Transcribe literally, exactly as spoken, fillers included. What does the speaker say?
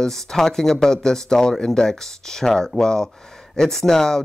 Was talking about this dollar index chart. Well, it's now